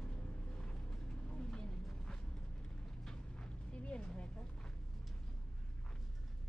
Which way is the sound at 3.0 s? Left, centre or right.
Left.